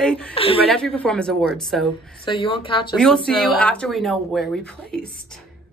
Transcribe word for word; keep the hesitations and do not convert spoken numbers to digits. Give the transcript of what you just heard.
And right after we perform is awards, so. So you won't catch us. We will see you after we know where we placed.